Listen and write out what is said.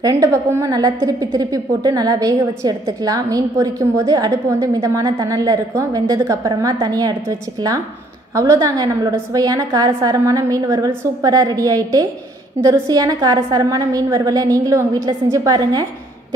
ரெண்டு பக்கமும் நல்லா திருப்பி திருப்பி போட்டு நல்லா வேக வச்சு எடுத்துக்கலாம். மீன் பொரிக்கும் போது அடுப்பு வந்து மிதமான தணலில் இருக்கும். வெந்ததுக்கு அப்புறமா தனியாக எடுத்து வச்சுக்கலாம். அவ்வளோதாங்க, நம்மளோட சுவையான காரசாரமான மீன் வறுவல் சூப்பராக ரெடி ஆகிட்டு. இந்த ருசியான காரசாரமான மீன் வறுவலை நீங்களும் உங்கள் வீட்டில் செஞ்சு பாருங்கள்.